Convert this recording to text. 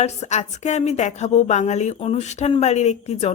আজকে আমি দেখাবো বাঙালি অনুষ্ঠান বাড়ির একটি।